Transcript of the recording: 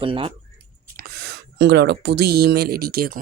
பண்ணால் உங்களோட புது இமெயில் ஐடி கேட்கும்.